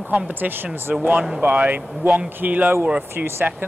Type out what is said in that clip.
Competitions are won by 1 kilo or a few seconds.